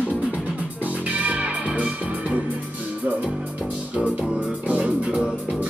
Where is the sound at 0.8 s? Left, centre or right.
Right.